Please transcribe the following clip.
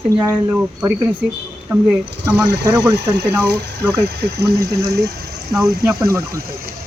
ನ್ಯಾಯಾಲಯವು ಪರಿಗಣಿಸಿ ನಮಗೆ ನಮ್ಮನ್ನು ತೆರವುಗೊಳಿಸಿದಂತೆ ನಾವು ಲೋಕಾಯುಕ್ತಕ್ಕೆ ಮುಂದಿನ ದಿನದಲ್ಲಿ ನಾವು ವಿಜ್ಞಾಪನೆ ಮಾಡಿಕೊಳ್ತಾ ಇದ್ದೇವೆ.